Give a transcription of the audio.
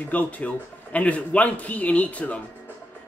Go to, and there's one key in each of them.